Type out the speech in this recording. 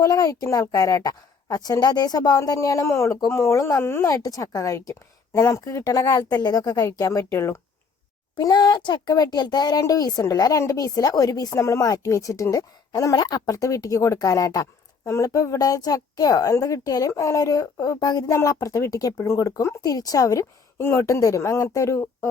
കഴിക്കുന്ന ആൾക്കാരാട്ടാ. അച്ഛന്റെ അതേ സ്വഭാവം തന്നെയാണ് മോൾക്കും. മോള് നന്നായിട്ട് ചക്ക കഴിക്കും. പിന്നെ നമുക്ക് കിട്ടണ കാലത്തല്ലേ ഇതൊക്കെ കഴിക്കാൻ പറ്റുള്ളൂ. പിന്നെ ആ ചക്ക വെട്ടിയലത്തെ 2 പീസ് ഉണ്ടല്ലോ, ആ 2 പീസിലെ ഒരു പീസ് നമ്മൾ മാറ്റി വെച്ചിട്ടുണ്ട്. അത് നമ്മുടെ അപ്പുറത്തെ വീട്ടിലേക്ക് കൊടുക്കാനാട്ടാ. നമ്മളിപ്പോൾ ഇവിടെ ചക്കയോ എന്ത് കിട്ടിയാലും അങ്ങനെ ഒരു പകുതി നമ്മൾ അപ്പുറത്തെ വീട്ടിലേക്ക് എപ്പോഴും കൊടുക്കും. തിരിച്ചവരും ഇങ്ങോട്ടും തരും. അങ്ങനത്തെ ഒരു